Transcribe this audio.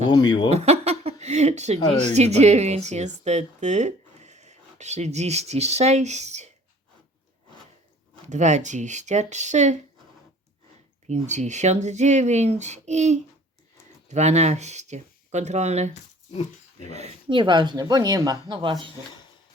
Było miło. 39 niestety. 36, 23, 59 i 12. Kontrolny. Nieważne. Nieważne, bo nie ma. No właśnie.